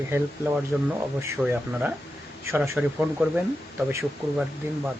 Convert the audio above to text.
Help নেওয়ার জন্য অবশ্যই আপনারা সরাসরি ফোন করবেন, তবে শুক্রবার দিন বাদ।